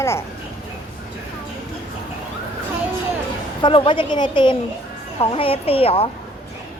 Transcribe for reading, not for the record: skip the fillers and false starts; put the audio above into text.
แหละ สรุปว่าจะกินไอติมของให้ FC เหรอ?